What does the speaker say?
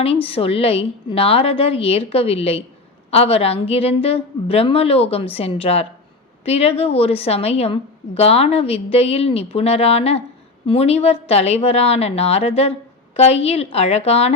சொல்லை நாரதர் ஏற்கவில்லை. அவர் அங்கிருந்து பிரம்மலோகம் சென்றார். பிறகு ஒரு சமயம் கான வித்தையில் நிபுணரான முனிவர் தலைவரான நாரதர் கையில் அழகான